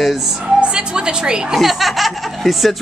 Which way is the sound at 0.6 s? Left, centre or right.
Right.